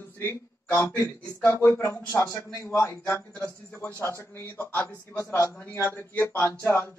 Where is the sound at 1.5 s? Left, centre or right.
Left.